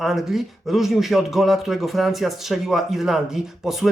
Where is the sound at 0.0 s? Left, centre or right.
Centre.